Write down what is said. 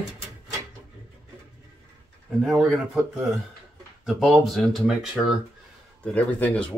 And now we're going to put the bulbs in to make sure that everything is